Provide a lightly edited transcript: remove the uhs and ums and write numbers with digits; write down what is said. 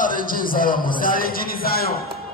Arrange in Zion Monastery. Arranging in Zion.